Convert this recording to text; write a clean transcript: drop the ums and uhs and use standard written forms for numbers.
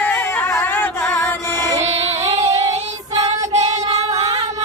आगाने।